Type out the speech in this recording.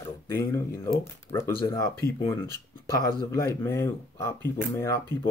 Odina, you know, represent our people in positive light, man. Our people, man, our people.